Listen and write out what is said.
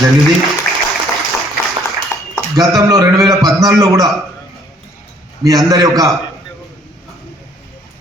జరిగింది. గతంలో 2014లో కూడా మీ అందరి యొక్క